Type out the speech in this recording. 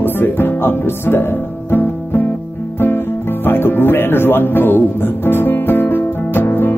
They understand. If I could render one moment.